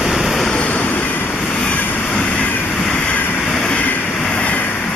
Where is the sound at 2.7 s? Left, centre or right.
Centre.